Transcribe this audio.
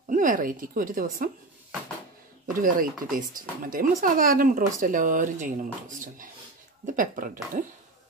ഒന്ന് വെറൈറ്റിക്ക് ഒരു ദിവസം ഒരു വെറൈറ്റി ടേസ്റ്റ്. മറ്റേ നമ്മൾ സാധാരണ മുട്ട റോസ്റ്റ് എല്ലാവരും ചെയ്യുന്ന മുട്ട റോസ്റ്റ് അല്ലേ, ഇത് പെപ്പർ ഇട്ടിട്ട്.